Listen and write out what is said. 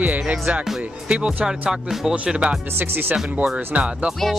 Exactly. People try to talk this bullshit about the 67 borders. Nah, the whole